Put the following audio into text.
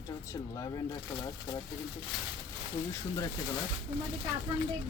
এটা হচ্ছে lavender colour, কালারটা কিন্তু খুবই সুন্দর একটা কালার। তোমাকে কাতান।